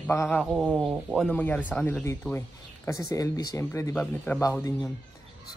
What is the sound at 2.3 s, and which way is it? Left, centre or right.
Speech, left.